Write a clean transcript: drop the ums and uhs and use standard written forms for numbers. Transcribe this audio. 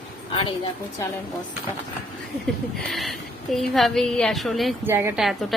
আর এই দেখো চালের বস্তা। এইভাবেই আসলে জায়গাটা এতটা।